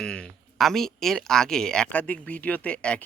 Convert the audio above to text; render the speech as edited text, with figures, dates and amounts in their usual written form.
আমি এর আগে একাধিক ভিডিওতে একই